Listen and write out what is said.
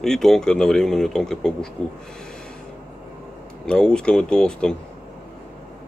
И тонкая одновременно, у нее тонкая по обушку. На узком и толстом.